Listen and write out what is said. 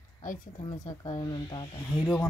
ऐसे तो हमेशा करेलन दादा। हीरो।